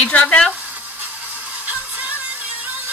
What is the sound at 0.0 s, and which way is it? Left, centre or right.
Speech, left.